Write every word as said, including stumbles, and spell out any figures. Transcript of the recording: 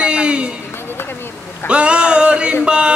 Jadi kami buka. Berimbang.